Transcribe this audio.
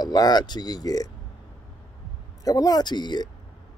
I lied to you yet? Have I lied to you yet?